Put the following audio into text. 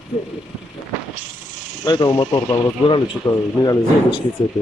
Поэтому мотор там разбирали, что-то меняли звездочки, цепи.